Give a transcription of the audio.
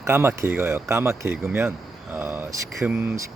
까맣게 익어요. 까맣게 익으면 시큼시큼.